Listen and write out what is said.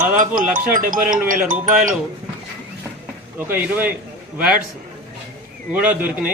దాదాపు 1,72,000 రూపాయలు ఒక 20 వ్యాట్స్ కూడా దొరికినాయి.